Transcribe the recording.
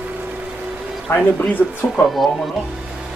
Eine Prise Zucker brauchen wir noch.